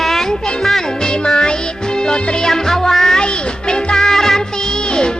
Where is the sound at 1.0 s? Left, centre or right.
Left.